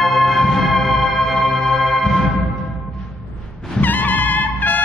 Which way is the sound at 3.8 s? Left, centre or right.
Left.